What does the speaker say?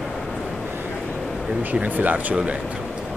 E riuscire a infilarcelo dentro.